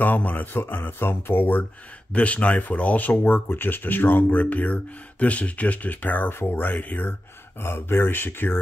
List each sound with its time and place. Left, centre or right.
0.0 s speech: left